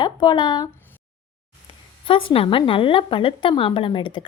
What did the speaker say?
போகலாம். ஃபர்ஸ்ட் நாம் நல்லா பழுத்த மாம்பழம் எடுத்துக்கலாம்.